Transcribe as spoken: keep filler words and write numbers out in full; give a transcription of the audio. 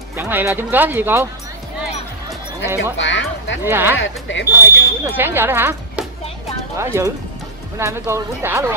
Trận này là chung kết gì cô? Đánh vòng bảng, đánh hả? Tính điểm thôi chứ. Quýnh là sáng giờ đó hả? Sáng giờ. Quá dữ. Bữa nay mấy cô quýnh đã luôn.